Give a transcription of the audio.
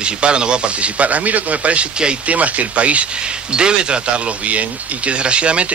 Participar o no va a participar. A mí lo que me parece es que hay temas que el país debe tratarlos bien y que desgraciadamente